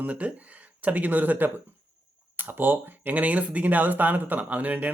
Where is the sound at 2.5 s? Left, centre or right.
Right.